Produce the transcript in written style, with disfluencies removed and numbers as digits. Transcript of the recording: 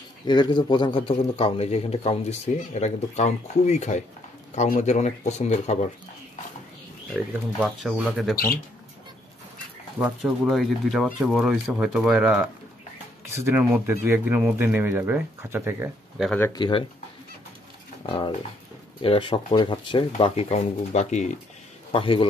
এদের কিন্তু প্রধান খাদ্য কিন্তু কাউন। এই যে এখানটা কাউন দিচ্ছি, এরা কিন্তু কাউন খুবই খায়, কাউন ওদের অনেক পছন্দের খাবার। আর এই দেখুন বাচ্চাগুলোকে দেখুন, বাচ্চাগুলো এই যে দুইটা বাচ্চা বড় হয়েছে, হয়তো বা এরা কিছুদিনের মধ্যে, দুই একদিনের মধ্যে নেমে যাবে খাঁচা থেকে, দেখা যাক কি হয়। আর এরা শখ করে খাচ্ছে, বাকি কাউন বাকি পাখিগুলো।